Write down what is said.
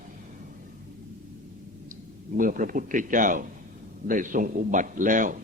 เมื่อพระพุทธเจ้า ได้ทรงอุบัติแล้ว